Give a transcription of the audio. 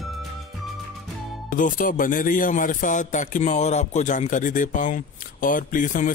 दोस्तों आप बने रहिए हमारे साथ ताकि मैं और आपको जानकारी दे पाऊँ, और प्लीज़ हमें।